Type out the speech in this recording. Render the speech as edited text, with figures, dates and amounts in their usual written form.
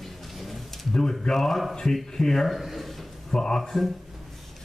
Doeth God take care for oxen?